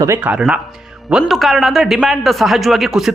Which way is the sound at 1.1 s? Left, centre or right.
Centre.